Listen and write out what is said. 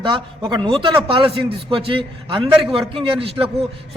ఒక నూతన పాలసీని తీసుకొచ్చి అందరికి వర్కింగ్ జర్నలిస్టులకు.